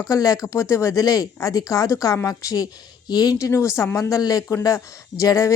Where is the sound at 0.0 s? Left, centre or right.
Left.